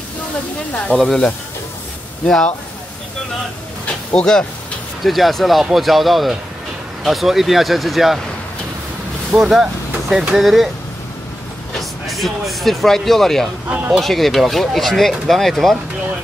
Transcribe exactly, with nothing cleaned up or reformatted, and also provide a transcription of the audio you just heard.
Olabilirler. Olabilirler. 你好，五哥，这家是老婆找到的，他说一定要吃这家。Burada sebzeleri stir fried diyorlar ya. O şekilde yapıyor bak bu. İçinde dana eti var.